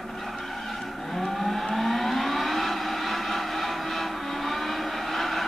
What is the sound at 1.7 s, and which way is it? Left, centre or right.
Civil defense siren, centre.